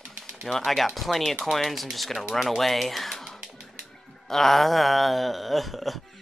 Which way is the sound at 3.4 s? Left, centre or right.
Centre.